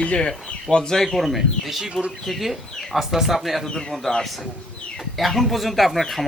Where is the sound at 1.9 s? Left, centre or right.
Right.